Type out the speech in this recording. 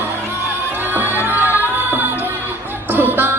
ถูกต้อง